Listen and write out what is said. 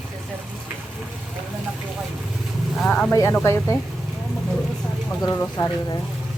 Sa serbisyo. Una na po kayo. Ah, may ano kayo, te? Oo, magro-rosaryo. Magro-rosaryo kayo.